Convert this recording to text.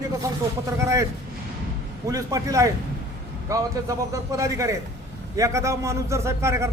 एकच सांगतो, पत्रकार आहेत, पोलीस पाटील आहेत, गावातले जबाबदार पदाधिकारी आहेत. एखादा माणूस जर साहेब कार्यकर्ता.